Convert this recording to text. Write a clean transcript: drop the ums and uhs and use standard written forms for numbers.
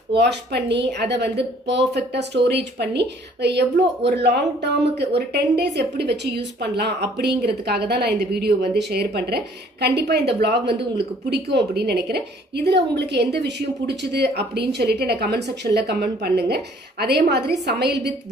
Wash பண்ணி அதை வந்து பர்ஃபெக்டாக ஸ்டோரேஜ் பண்ணி எவ்வளோ ஒரு லாங் டேர்முக்கு ஒரு 10 டேஸ் எப்படி வச்சு யூஸ் பண்ணலாம் அப்படிங்கிறதுக்காக தான் நான் இந்த வீடியோ வந்து ஷேர் பண்ணுறேன். கண்டிப்பாக இந்த vlog வந்து உங்களுக்கு பிடிக்கும் அப்படின்னு நினைக்கிறேன். இதில் உங்களுக்கு எந்த விஷயம் பிடிச்சது அப்படின்னு சொல்லிட்டு எனக்கு கமெண்ட் செக்ஷனில் கமெண்ட் பண்ணுங்க. அதே மாதிரி சமையல் வித்